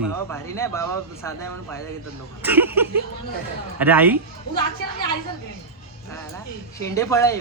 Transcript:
बाबा भारी नाही, बाबा साधा आहे म्हणून फायदा घेतात लोक. अरे आई. शेंडे फळ आहे.